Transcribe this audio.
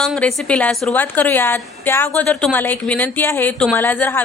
मग रेसिपीला सुरुवात करूयात. त्या अगोदर तुम्हाला एक विनंती आहे, तुम्हाला जर हा